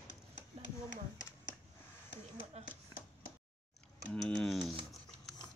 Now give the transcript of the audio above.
ដាក់ងុំមកលាកមាត់អស់។